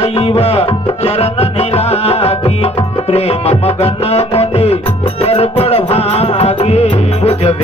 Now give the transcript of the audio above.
चरण लागी, प्रेम मगन मुनि बड़ भागी। भुज।